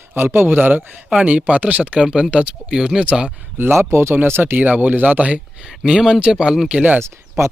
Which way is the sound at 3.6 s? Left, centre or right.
Right.